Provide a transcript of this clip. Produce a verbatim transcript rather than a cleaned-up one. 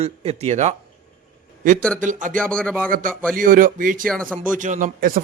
എത്തിയത്. ഇത്തരത്തിൽ അധ്യാപകരുടെ ഭാഗത്ത് വലിയൊരു വീഴ്ചയാണ് സംഭവിച്ചതെന്നും എസ്.